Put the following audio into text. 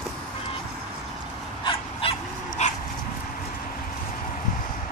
(no speech)